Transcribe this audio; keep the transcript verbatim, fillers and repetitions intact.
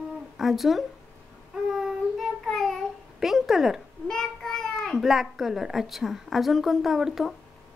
अजून? Pink colour, black colour. अच्छा, अजून कोणता आवडतो?